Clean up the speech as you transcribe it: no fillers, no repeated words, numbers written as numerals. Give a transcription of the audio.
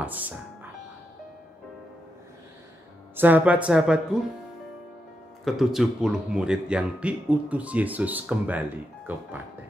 Kuasa Allah. Sahabat-sahabatku, ke-70 murid yang diutus Yesus kembali kepada